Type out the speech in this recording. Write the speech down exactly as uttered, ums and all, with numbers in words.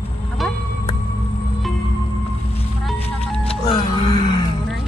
Apa?